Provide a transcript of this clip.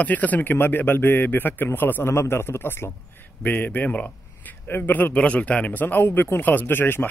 في قسم يمكن ما بيقبل، بيفكر انه خلص أنا ما بدي ارتبط أصلا بامرأة، بيرتبط برجل ثاني مثلا، أو بيكون خلص بدوش يعيش مع.